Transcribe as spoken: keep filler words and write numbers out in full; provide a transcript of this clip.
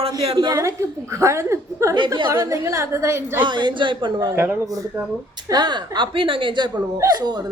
குழந்தையா இருந்தாலும் எனக்கு இப்ப குழந்தை பிறந்த குழந்தைங்களும் அதை தான் என்ஜாய் என்ஜாய் பண்ணுவாங்க. கடவுள் கொடுத்துட்டாரு. ஆ, அப்பயும் நாங்க என்ஜாய் பண்ணுவோம். ஸோ.